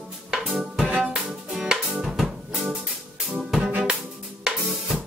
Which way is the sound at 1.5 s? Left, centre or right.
Centre.